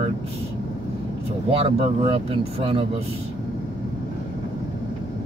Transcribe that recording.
So Whataburger up in front of us.